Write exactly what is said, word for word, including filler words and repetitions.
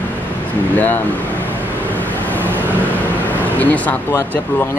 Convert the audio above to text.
Sembilan. Ini satu aja peluangnya.